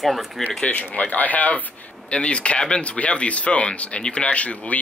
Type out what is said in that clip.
Form of communication. Like I have in these cabins, we have these phones, and you can actually